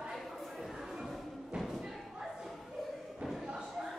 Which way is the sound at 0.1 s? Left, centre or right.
Centre.